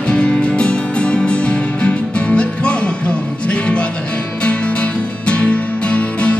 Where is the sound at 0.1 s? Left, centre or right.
Left.